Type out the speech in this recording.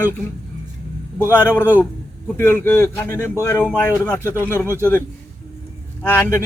ഉപകാരപ്രദവും കുട്ടികൾക്ക് കണ്ണിന് ഉപകാരവുമായ ഒരു നക്ഷത്രം നിർമ്മിച്ചതിൽ ആന്റണി.